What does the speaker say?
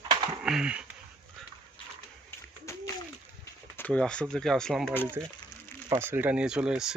তো রাস্তা থেকে আসলাম বাড়িতে, পার্সেলটা নিয়ে চলে এসেছি।